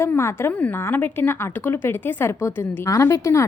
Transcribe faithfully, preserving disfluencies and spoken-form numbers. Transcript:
మాత్రం నానబెట్టిన అటుకులు పెడితే సరిపోతుంది. నానబెట్టిన.